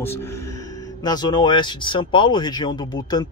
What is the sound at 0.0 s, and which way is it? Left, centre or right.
Speech, centre.